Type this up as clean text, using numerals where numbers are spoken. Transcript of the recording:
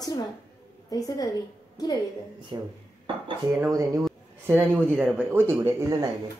வச்சிருவேன். தயவுசெய்து அதை வை. கீழே வை அதை. சரி சரி, என்ன ஊற்றி நீ? சரி, நீ ஊற்றி தர பாரு, ஊற்றி கொடு. இல்லைண்ணா இது.